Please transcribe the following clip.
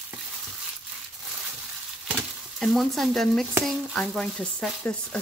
And once I'm done mixing, I'm going to set this